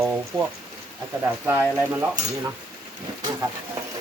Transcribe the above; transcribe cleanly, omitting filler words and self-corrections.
พวกกระดาษทรายอะไรมาเลาะอย่างนี้เนาะ นะครับ